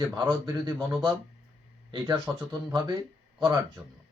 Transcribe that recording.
যে ভারত বিরোধী মনোভাব, এইটা সচেতনভাবে করার জন্য।